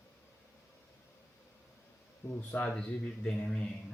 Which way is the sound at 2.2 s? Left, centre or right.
Left.